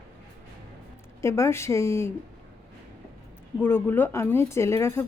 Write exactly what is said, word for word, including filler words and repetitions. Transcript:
এবার সেই গুঁড়োগুলো আমি চেলে রাখা।